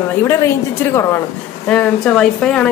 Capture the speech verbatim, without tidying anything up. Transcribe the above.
ഇവിടെ റേഞ്ച് ഇച്ചിരി കുറവാണ്. വെച്ചാൽ വൈഫൈ.